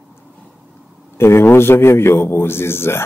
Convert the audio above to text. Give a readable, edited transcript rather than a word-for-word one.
Ebibuuzo byo by'obuuzizza.